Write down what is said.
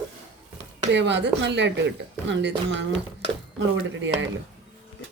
വേവാതെ നല്ലതായിട്ട് കിട്ടും. നല്ല ഇത് മാങ്ങ മുളക് പൊടി റെഡിയായല്ലോ.